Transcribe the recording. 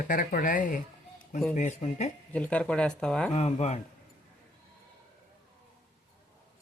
జీలకర్ర కూడా కొంచెం వేసుకుంటే. జీలకర్ర కూడా వేస్తావా? బాగుంటుంది.